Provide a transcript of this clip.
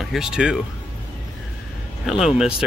Here's two. Hello, Mr.